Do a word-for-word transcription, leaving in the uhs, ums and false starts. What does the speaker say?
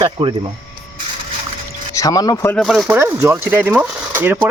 Pack করে দিব। সামান্য ফয়েল পেপারের উপরে জল ছিটাই দিব। এরপরে।